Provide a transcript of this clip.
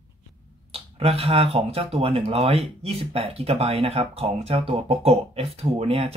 ราคาของเจ้าตัว 128 GB นะครับของเจ้าตัว Poco F2 เนี่ย